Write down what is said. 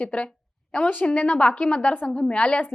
चित्र आहे. त्यामुळे शिंदेना बाकी मतदारसंघ मिळाले असले.